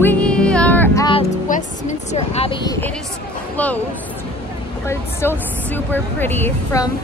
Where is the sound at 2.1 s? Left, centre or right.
Left; by 3.7 s centre.